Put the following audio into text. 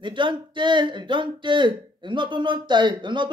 E don tey, e don tey, e no to no tai, e no.